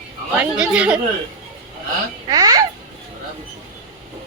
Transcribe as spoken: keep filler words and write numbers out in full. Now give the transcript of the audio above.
পঞ্চধারা। হ্যাঁ। হ্যাঁ।